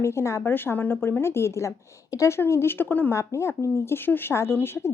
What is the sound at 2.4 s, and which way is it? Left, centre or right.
Speech, left.